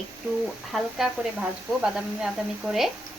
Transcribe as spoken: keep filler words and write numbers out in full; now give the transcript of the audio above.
একটু হালকা করে ভাজবো, বাদামি বাদামি করে।